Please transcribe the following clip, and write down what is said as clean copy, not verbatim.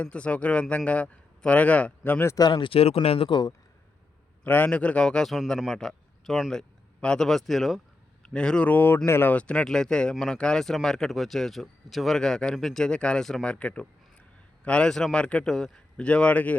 మరింత సౌకర్యవంతంగా త్వరగా గమ్యస్థానానికి చేరుకునేందుకు ప్రయాణికులకు అవకాశం ఉందన్నమాట. చూడండి, పాత బస్తీలో నెహ్రూ రోడ్ని ఇలా వస్తున్నట్లయితే మనం కాళేశ్వరం మార్కెట్కి వచ్చేయచ్చు. చివరిగా కనిపించేదే కాళేశ్వరం మార్కెట్. కాళేశ్వరం మార్కెట్ విజయవాడకి.